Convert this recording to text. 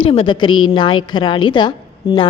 Madakari ನಾಯಕರಾಳಿದ.